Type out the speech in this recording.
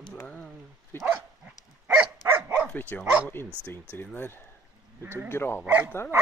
Fikk i gang noen instinkter inn der. Begynte å grave litt der, da.